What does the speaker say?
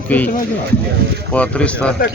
По 300.